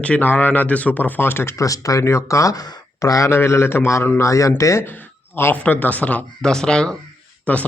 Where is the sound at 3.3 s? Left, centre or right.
Left.